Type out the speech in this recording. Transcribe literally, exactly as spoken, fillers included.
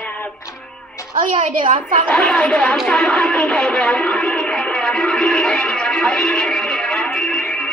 Oh yeah, I do. I found a crafting table.